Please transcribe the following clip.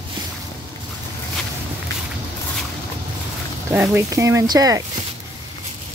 Glad we came and checked.